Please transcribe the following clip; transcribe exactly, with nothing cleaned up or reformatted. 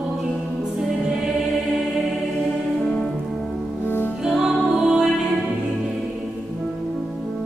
Inte vet. Jag går bredvid dig.